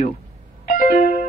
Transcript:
You.